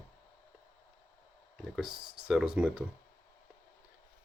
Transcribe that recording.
Якось все розмито.